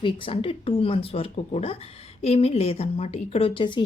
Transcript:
Weeks అంటే 2 months వరకు కూడా ఏమీ లేదనమాట. ఇక్కడ వచ్చేసి.